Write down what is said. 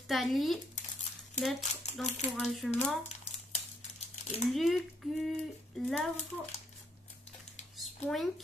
Tali, lettre d'encouragement, Lugulavre, Spoink.